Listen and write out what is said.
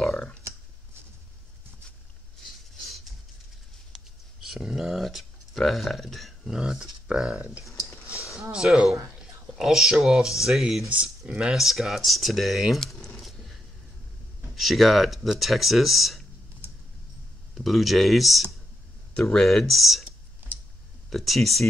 So not bad, not bad. So I'll show off Zayd's mascots today. She got the Texas, the Blue Jays, the Reds, the TC.